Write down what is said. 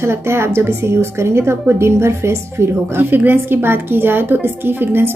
लगता है। आप जब इसे यूज करेंगे तो आपको दिन भर फ्रेश फील होगा। फ्रेग्रेंस की बात की जाए तो इसकी फ्रेग्रेंस